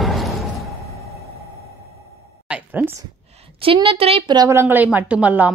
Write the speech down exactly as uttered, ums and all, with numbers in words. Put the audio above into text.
Hi friends, சின்னத்திரை பிரபலங்களை மட்டுமல்லாமல்.